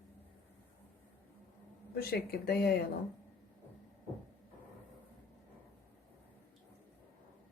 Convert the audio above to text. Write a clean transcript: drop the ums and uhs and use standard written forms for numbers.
Bu şekilde yayalım.